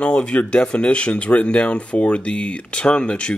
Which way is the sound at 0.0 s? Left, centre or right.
Left.